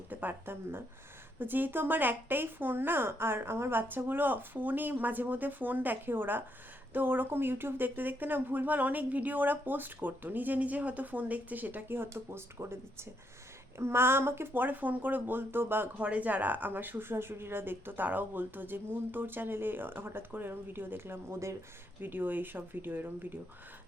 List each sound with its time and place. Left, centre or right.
0.1 s speech: right
12.0 s speech: right
16.0 s speech: centre